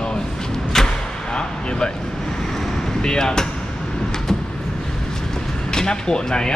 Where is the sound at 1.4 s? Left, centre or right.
Left.